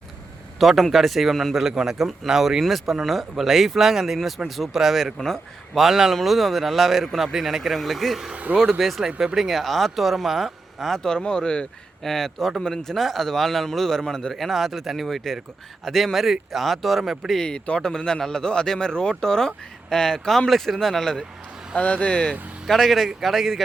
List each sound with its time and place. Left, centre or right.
0.6 s speech: centre
5.8 s speech: centre
8.3 s speech: right
8.8 s speech: centre
12.0 s speech: centre
14.3 s speech: centre
17.3 s speech: centre
21.8 s speech: left
22.6 s speech: centre